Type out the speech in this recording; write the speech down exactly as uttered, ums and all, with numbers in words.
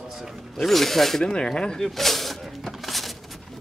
They really pack it in there, huh? They do pack it in there.